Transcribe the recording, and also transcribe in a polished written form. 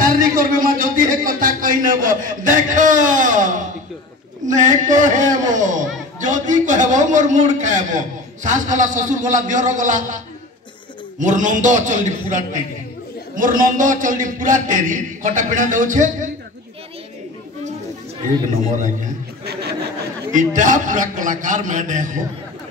ନି କରବେ ମା, ଯଦି ହେ କଥା କହି ନେବ, ଦେଖ, ନାଇଁ କହେବ, ଯଦି କହେବ ମୋର ମୁଡ ଖାଏବ। ଶାଶ ଗଲା, ଶ୍ୱଶୁର ଗଲା, ଦିଅର ଗଲା, ମୋର ନନ୍ଦ ଅଚଲଟି ପୁରା ଟେରି, ମୋର ନନ୍ଦ ଅଚଲଟି ପୁରା ଟେରି, ଖଟା ପିଣା ଦଉଛେ। ଏକ ନମ୍ବର ଆଜ୍ଞା, ଇଟା ପୁରା କଳାକାର ମେଡ ହୋ।